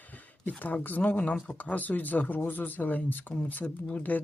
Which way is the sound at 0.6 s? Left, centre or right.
Left.